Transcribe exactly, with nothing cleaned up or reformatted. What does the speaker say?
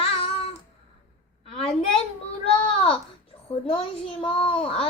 안에 물어 전원심어.